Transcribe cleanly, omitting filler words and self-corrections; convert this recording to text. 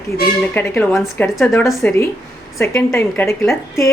இது இந்த கிடைக்கல. ஒன்ஸ் கிடைச்சதோட சரி, செகண்ட் டைம் கிடைக்கல.